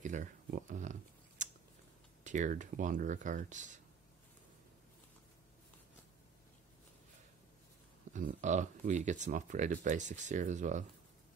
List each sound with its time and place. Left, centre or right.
0.0 s speech: right
1.4 s a sound: right
2.2 s speech: right
8.1 s speech: right